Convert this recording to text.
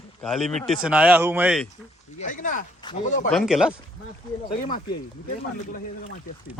काली मिट्टी से नहाया हूँ मैं. बंद केलास? सगळी माती आहे. मी तेच म्हटलं तुला, हे सगळं माती असते.